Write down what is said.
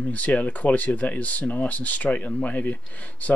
You can see how the quality of that is, you know, nice and straight and what have you. So.